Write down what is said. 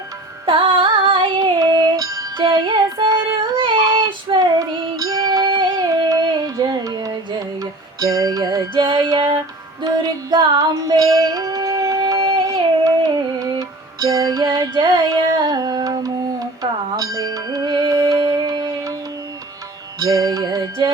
ತಾಯೇ ಜಯ ಸರ್ವೇಶ್ವರಿಯೇ, ಜಯ ಜಯ ಜಯ ಜಯ ದುರ್ಗಾಂಬೆ, ಜಯ ಜಯ ಮೂಕಾಂಬೆ, ಜಯ ಜಯ.